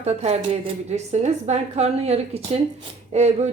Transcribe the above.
Da tercih edebilirsiniz. Ben karnıyarık için böyle